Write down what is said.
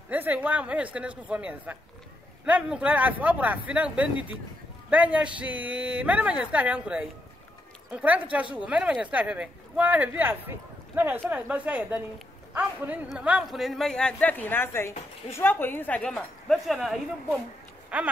Ne sɛ waa mo hwɛ secondary school foɔ mmiɛnsa na nkura afe ɔboro afe na bɛnnidi bɛnyɛ hwee. Mɛne ma nya sika hwɛ nkura yi, nkura nketewa so wɔ mɛne ma nya sika hwɛ bɛ wɔn ahwɛ bi afe na hwɛ sɛ na bɛsi ayɛ dan yi ampone mampone ma deck nyinaa sɛe, nsuo akɔ inside hɔ ma bɛtua na ayi ne bom.